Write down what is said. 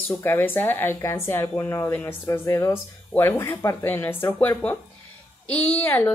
Su cabeza alcance alguno de nuestros dedos o alguna parte de nuestro cuerpo. Y a los